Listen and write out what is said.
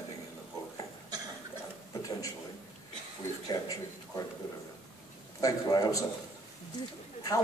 In the book, potentially. We've captured quite a bit of it. Thank you, I hope so. How